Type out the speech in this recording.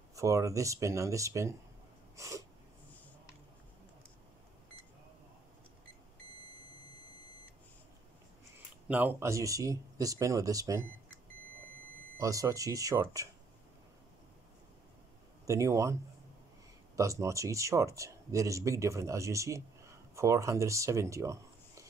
For this pin and this pin. Now, as you see, this pin with this pin also treat short. The new one does not treat short. There is big difference, as you see, 470 ohm.